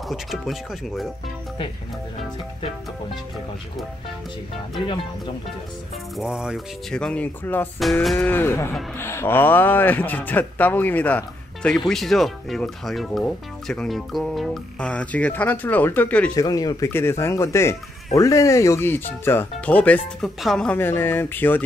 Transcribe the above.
그거 직접 번식하신 거예요? 네, 얘네들은 새끼 때부터 번식해가지고 지금 한 1년 반 정도 되었어요. 와, 역시 제강님 클래스. 아, 진짜 따봉입니다. 자, 이게 보이시죠? 이거 다 요거 제강님 거. 아, 지금 타란툴라 얼떨결에 제강님을 뵙게 돼서 한 건데, 원래는 여기 진짜 더 베스트 팜 하면은 bearded.